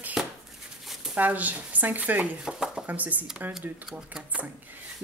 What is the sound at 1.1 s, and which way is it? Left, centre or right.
Speech, right.